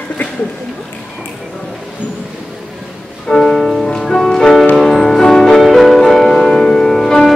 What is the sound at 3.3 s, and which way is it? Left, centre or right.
Music, centre.